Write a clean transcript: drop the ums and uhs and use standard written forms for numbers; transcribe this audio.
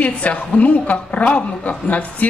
Детях, внуках, правнуках на все.